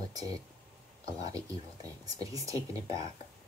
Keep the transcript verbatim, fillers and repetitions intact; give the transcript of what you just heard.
Did a lot of evil things, but he's taken it back.